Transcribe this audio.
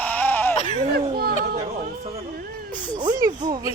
ওলি বাবা।